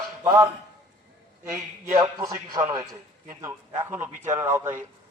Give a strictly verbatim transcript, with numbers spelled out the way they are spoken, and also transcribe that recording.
বার এই ইয়া প্রসিকিউশন হয়েছে, কিন্তু এখনো বিচারের আওতায়।